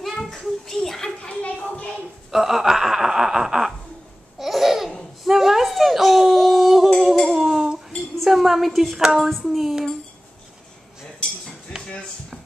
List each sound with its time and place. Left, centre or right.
0.0 s children playing: centre
1.4 s a sound: left
2.3 s speech: centre
4.4 s laughter: centre
5.2 s whimper: centre
7.2 s cutlery: centre
8.3 s a woman's voice: centre
9.5 s dishes: centre
11.7 s a sound: left